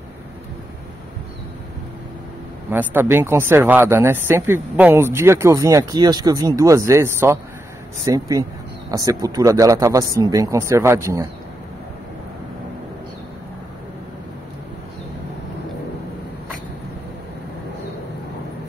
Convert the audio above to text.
Mas tá bem conservada, né? Sempre, bom, o dia que eu vim aqui, acho que eu vim duas vezes só. Sempre a sepultura dela tava assim, bem conservadinha.